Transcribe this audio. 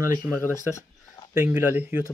Aleyküm arkadaşlar. Ben Gülali. YouTube.